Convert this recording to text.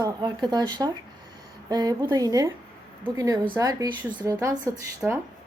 Arkadaşlar, bu da yine bugüne özel 500 liradan satışta.